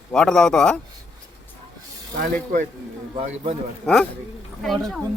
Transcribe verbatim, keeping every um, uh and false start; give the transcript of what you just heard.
Water తాగుతావా? చాలా ఎక్కువ అవుతుంది, బాగా ఇబ్బంది పడుతుంది. ఆ?